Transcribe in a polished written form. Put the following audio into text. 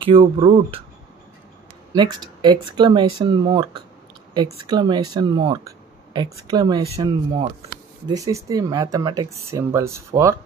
Cube root. Next, exclamation mark, exclamation mark, exclamation mark. This is the mathematics symbols for.